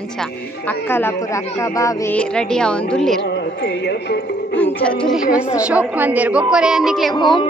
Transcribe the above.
ಅಂಚ ಅಕ್ಕಲ ಪುರ ಅಕ್ಕ ಬಾವೆ ರೆಡಿ ಆವೊಂದುಲ್ಲೆರ್. ಅಂಚ ತುಲೆ ಮಸ್ತ್ ಶೋಕ್ ಮಂದಿರ್ ಬೊಕ್ಕೊರೆ ಅನ್ನಿಕ್ಲೆ ಹೋಮ್.